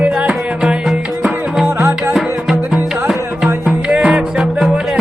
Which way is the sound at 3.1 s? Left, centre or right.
Centre.